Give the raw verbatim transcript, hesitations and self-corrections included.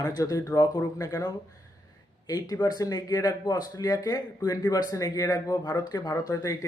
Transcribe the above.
ভারত যতই ড্র করুক না কেন, এইট্টি পার্সেন্ট এগিয়ে রাখবো অস্ট্রেলিয়াকে, টোয়েন্টি পার্সেন্ট এগিয়ে রাখবো ভারতকে। ভারত হয়তো এইটি।